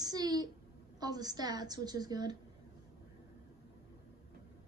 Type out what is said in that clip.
See all the stats, which is good.